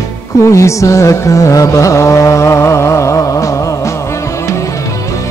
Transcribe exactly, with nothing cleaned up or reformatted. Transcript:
恋酒場。